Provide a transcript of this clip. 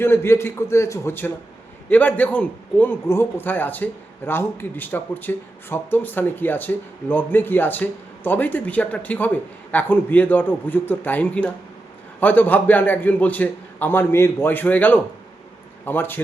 দুজনে বিয়ে ঠিক করতে যাচ্ছে, হচ্ছে না। এবার দেখুন কোন গ্রহ কোথায় আছে, রাহু কি ডিস্টার্ব করছে, সপ্তম স্থানে কি আছে, লগ্নে কি আছে, তবেই তো বিচারটা ঠিক হবে। এখন বিয়ে দেওয়াটা উপযুক্ত টাইম কি না। হয়তো ভাববে আর একজন বলছে আমার মেয়ের বয়স হয়ে গেল, আমার ছেলে।